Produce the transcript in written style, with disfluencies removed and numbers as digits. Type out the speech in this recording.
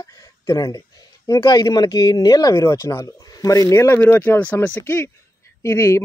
తినండి. ఇంకా ఇది మనకి నీళ్ళ విరోచనాలు. మరి నీళ్ళ విరోచనాల సమస్యకి ఇది.